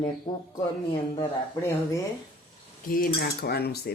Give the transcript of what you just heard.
અને કુકરની અંદર આપણે હવે ઘી નાખવાનું છે.